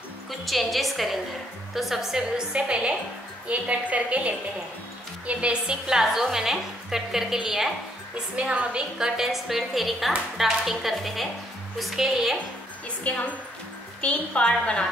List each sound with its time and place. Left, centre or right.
0.5 s a woman's voice: centre
8.4 s a woman's voice: centre
8.9 s a woman's voice: centre
13.0 s a woman's voice: left